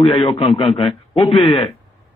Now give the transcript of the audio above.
Ẹyọ kankan kan ó pè ẹ̀.